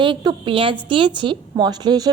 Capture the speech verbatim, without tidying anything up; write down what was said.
একটু পেঁয়াজ দিয়েছি মশলা হিসেবে।